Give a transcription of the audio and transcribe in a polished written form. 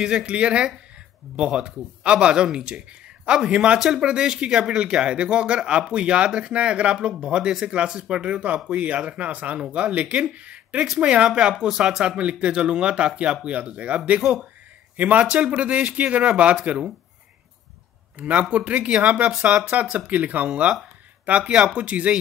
चीजें क्लियर है, बहुत खूब। अब आ जाओ नीचे। अब हिमाचल प्रदेश की कैपिटल क्या है? देखो अगर आपको याद रखना है, अगर आप लोग बहुत देर से क्लासेस पढ़ रहे हो तो आपको ये याद रखना आसान होगा, लेकिन ट्रिक्स मैं यहाँ पे आपको साथ साथ में लिखते चलूंगा ताकि आपको याद हो जाएगा। अब देखो हिमाचल प्रदेश की अगर मैं बात करूं, मैं आपको ट्रिक यहाँ पे आप साथ साथ सबकी लिखाऊंगा ताकि आपको चीजें।